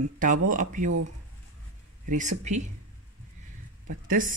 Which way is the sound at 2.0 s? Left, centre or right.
Right.